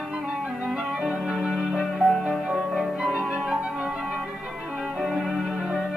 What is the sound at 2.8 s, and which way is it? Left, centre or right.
Music, centre.